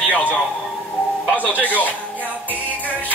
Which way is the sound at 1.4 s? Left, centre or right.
Left.